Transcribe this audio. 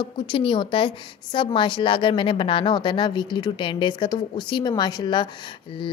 कुछ नहीं होता है। सब माशाल्लाह अगर मैंने बनाना होता है ना weekly to 10 days का, तो वो उसी में माशाल्लाह।